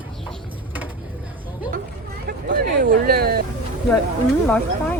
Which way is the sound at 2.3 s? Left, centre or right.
Right.